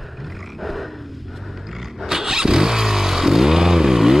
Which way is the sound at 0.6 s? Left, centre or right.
Centre.